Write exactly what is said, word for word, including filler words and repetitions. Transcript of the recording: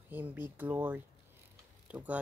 Him be glory. To God.